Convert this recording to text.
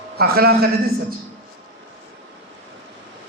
అఖ్లాక్ అనేది సత్యం.